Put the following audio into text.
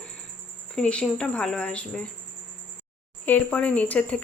ফিনিশিংটা ভালো আসবে। এরপরে নিচে থেকে।